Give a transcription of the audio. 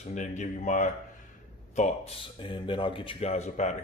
And then give you my thoughts, and then I'll get you guys up out of here.